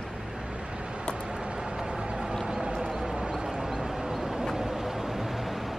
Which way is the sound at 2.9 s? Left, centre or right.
Centre.